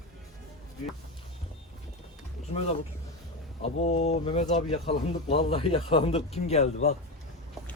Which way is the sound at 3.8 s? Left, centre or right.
Centre.